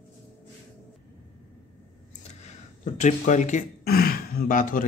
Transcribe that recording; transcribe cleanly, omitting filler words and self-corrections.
तो trip coil की बात हो रही।